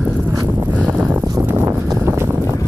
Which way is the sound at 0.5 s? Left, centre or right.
Right.